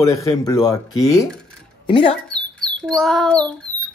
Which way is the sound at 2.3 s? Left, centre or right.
Centre.